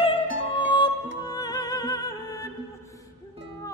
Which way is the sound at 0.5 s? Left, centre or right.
Centre.